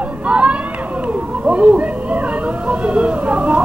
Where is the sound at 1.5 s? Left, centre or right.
Right.